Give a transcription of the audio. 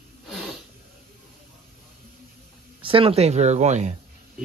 Você não tem vergonha?